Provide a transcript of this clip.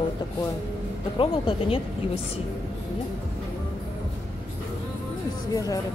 Вот такое. Ты пробовал это, нет? Иваси? Нет? Ну, и свежая рыба.